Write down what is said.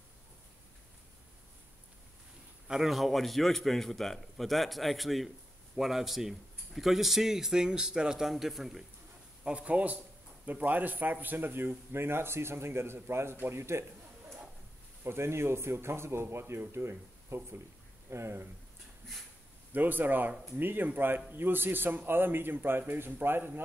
I don't know what is your experience with that, but that's actually what I've seen. Because you see things that are done differently. Of course, the brightest 5% of you may not see something that is as bright as what you did. But then you'll feel comfortable with what you're doing, hopefully. Those that are medium bright, you will see some other medium bright, maybe some bright.